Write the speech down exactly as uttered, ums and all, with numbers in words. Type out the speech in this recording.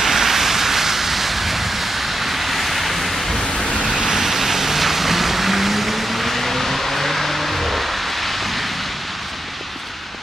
(no speech)